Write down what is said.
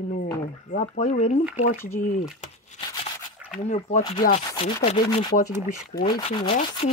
Eu apoio ele no pote de... No meu pote de açúcar, às vezes no pote de biscoito. Não é assim.